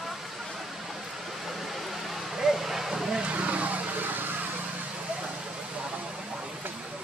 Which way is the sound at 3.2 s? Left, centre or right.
Right.